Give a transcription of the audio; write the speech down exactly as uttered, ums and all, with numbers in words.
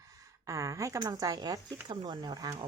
อ่าให้กำลังใจแอดคิดคำนวณแนวทางออก